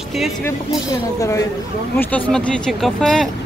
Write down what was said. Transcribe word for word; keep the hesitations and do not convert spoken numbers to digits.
Я себе покушаю на здоровье. Потому что, смотрите, кафе.